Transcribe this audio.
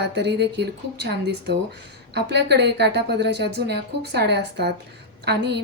तरी देखील खूप छान दिसतो. आपल्याकडे काठापदराच्या जुन्या खूप साड्या असतात आणि.